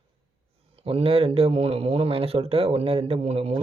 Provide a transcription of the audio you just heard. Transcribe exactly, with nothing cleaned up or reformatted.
ஒன்று ரெண்டு மூணு, மூணு மைனஸ் சொல்லிட்டு ஒன்று ரெண்டு மூணு மூணு.